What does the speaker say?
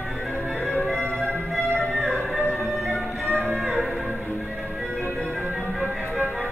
(no speech)